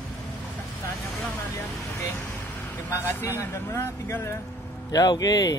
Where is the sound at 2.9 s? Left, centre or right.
Left.